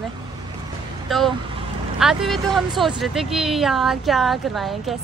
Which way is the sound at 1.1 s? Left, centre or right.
Centre.